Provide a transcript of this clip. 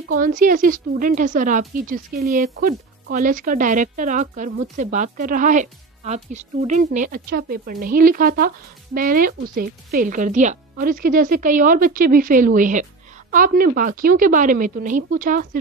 कौन सी ऐसी स्टूडेंट है सर आपकी जिसके लिए खुद कॉलेज का डायरेक्टर आकर मुझसे बात कर रहा है? आपकी स्टूडेंट ने अच्छा पेपर नहीं लिखा था, मैंने उसे फेल कर दिया और इसके जैसे कई और बच्चे भी फेल हुए हैं। आपने बाकियों के बारे में तो नहीं पूछा, सिर्फ।